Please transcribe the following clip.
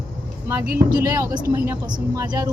मागील जुलै ऑगस्ट महिन्यापासून माझ्या.